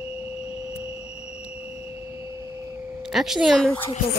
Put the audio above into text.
Actually, I'm going to take over.